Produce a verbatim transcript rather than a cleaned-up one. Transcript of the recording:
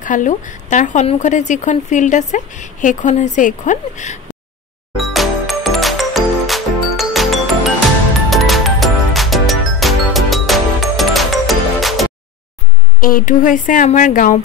দেখালোঁ। তাৰ সন্মুখতে যিখন ফিল্ড আছে, সেইখন হৈছে এইখন। এইটো হৈছে আমাৰ গাঁও।